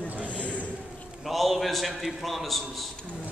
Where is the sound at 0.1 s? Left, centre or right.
Right.